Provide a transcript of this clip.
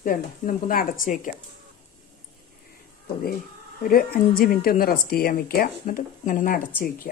ഇതുണ്ടോ, നമുക്കൊന്ന് അടച്ച് വെക്കാം. അപ്പോൾ ഒരു 5 മിനിറ്റ് ഒന്ന് റെസ്റ്റ് ചെയ്യാൻ വെക്കുക. എന്നിട്ട് ഇങ്ങനെ ഒന്ന് അടച്ച് വെക്കുക.